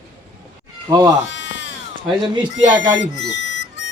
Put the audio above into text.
বাবা, এই যে মিষ্টি একারই পুরো।